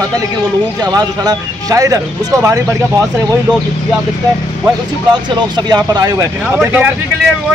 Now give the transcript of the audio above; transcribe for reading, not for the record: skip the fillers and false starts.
लेकिन वो लोगों की आवाज़ उठाना शायद उसको भारी पड़ गया। बहुत सारे वही लोग ये आप देखते हैं, वही उसी ब्लॉक से लोग सब यहाँ पर आए हुए हैं। अब देखो के लिए।